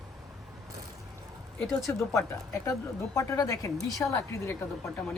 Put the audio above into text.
এটা হচ্ছে দোপাট্টা। একটা দোপাট্টাটা দেখেন, বিশাল আকৃতির একটা দোপাট্টা, মানে।